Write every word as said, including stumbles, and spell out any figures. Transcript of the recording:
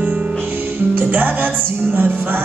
Te cagazzimma e fa.